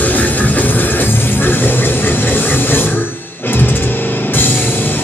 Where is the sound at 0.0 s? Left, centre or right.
Left.